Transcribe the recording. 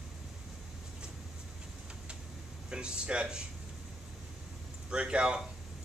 Finish the sketch. Break out.